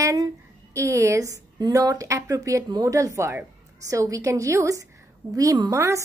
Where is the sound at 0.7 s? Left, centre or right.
Right.